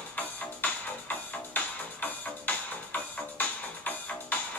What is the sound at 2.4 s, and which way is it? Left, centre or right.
Music, left.